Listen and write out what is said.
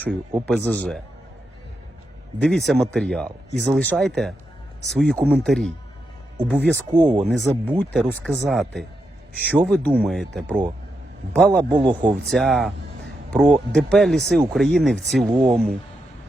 ОПЗЖ. Дивіться матеріал і залишайте свої коментарі. Обов'язково не забудьте розказати, що ви думаєте про Балаболоховця, про ДП «Ліси України» в цілому.